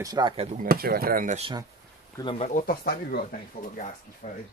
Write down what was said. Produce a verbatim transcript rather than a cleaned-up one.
És rá kell dugni a csövet rendesen. Különben ott aztán üvölteni fog a gáz kifelé.